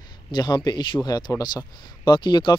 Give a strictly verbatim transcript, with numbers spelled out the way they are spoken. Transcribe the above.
जहाँ पे इशू है थोड़ा सा। बाकी ये काफ़ी।